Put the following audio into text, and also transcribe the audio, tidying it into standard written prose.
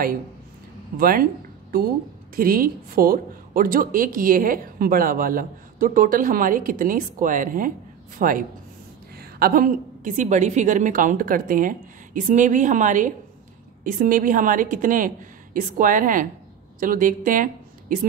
5, 1 2 3 4 और जो एक ये है बड़ा वाला, तो टोटल हमारे कितने स्क्वायर हैं? 5। अब हम किसी बड़ी फिगर में काउंट करते हैं। इसमें भी हमारे कितने स्क्वायर हैं, चलो देखते हैं। इसमें।